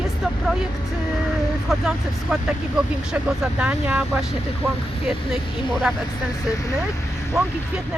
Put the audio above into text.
Jest to projekt wchodzący w skład takiego większego zadania właśnie tych łąk kwietnych i muraw ekstensywnych. Łąki kwietne.